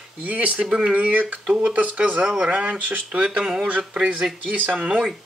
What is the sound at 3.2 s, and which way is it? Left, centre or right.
Speech, centre.